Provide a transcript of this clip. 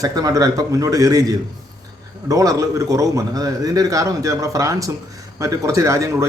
ശക്തമായിട്ടൊരു അല്പം മുന്നോട്ട് കയറുകയും ചെയ്തു. ഡോളറിൽ ഒരു കുറവും വന്നു. അത് ഇതിന്റെ ഒരു കാരണം എന്ന് വെച്ചാൽ നമ്മുടെ ഫ്രാൻസും മറ്റ് കുറച്ച് രാജ്യങ്ങളൂടെ.